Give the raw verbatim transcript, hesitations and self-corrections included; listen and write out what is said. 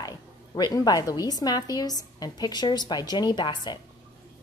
Written by Louise Matthews and pictures by Jenny Bassett.